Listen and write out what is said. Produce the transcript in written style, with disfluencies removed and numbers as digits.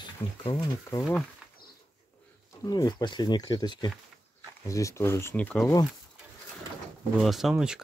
Никого, никого. Ну и в последней клеточке здесь тоже никого. Была самочка.